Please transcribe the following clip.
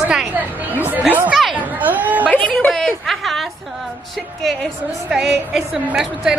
Stink. You stink. But anyways, I had some chicken and some steak and some mashed potatoes.